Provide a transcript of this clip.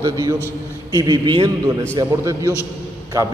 De Dios y viviendo en ese amor de Dios.